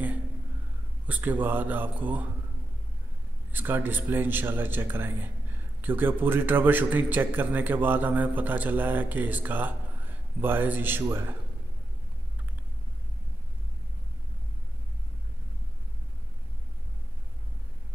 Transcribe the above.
उसके बाद आपको इसका डिस्प्ले इंशाल्लाह चेक कराएंगे, क्योंकि पूरी trouble shooting check करने के बाद हमें पता चला है कि इसका बायस इशू है।